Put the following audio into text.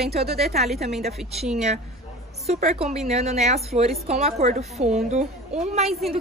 Tem todo o detalhe também da fitinha, super combinando, né, as flores com a cor do fundo. Um mais lindo.